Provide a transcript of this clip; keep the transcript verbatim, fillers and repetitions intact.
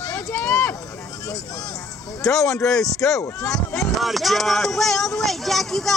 Go, Andres, go. Got it, Jack. All the way, all the way. Jack, you got.